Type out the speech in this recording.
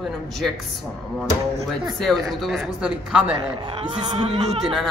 Jacksonom, ono, u WC-u, zbog toga su postavili kamere i svi su bili ljuti na